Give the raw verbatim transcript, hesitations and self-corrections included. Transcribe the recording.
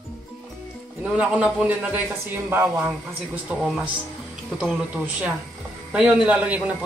Inuna ko na po nilagay kasi yung bawang kasi gusto ko mas lutong-luto siya. Ngayon, nilalagay ko na po.